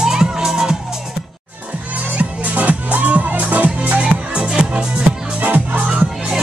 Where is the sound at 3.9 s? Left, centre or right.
Right.